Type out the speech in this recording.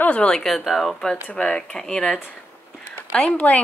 It was really good though, but too bad I can't eat it. I'm playing.